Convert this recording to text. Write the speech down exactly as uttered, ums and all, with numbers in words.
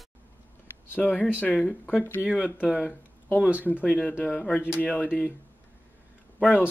So here's a quick view at the almost completed uh, R G B L E D wireless.